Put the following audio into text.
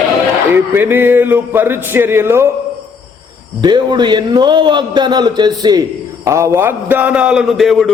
ఈ పెనియేలు పరిచర్యలో దేవుడు ఎన్నో వాగ్దానాలు చేసి ఆ వాగ్దానాలను దేవుడు